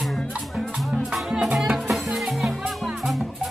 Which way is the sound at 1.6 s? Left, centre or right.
Centre.